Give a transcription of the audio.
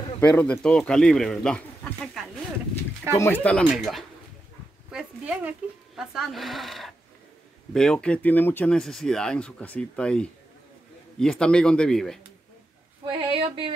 Perros de todo calibre, ¿verdad? Calibre. ¿Cómo está la amiga? Pues bien aquí, pasando, ¿no? Veo que tiene mucha necesidad en su casita y ¿esta amiga dónde vive? Pues ellos viven.